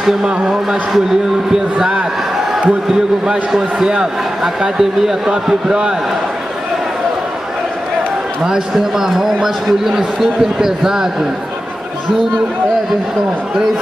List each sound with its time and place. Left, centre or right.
0.5 s a man's voice: centre
3.3 s a man's voice: centre
8.7 s a man's voice: centre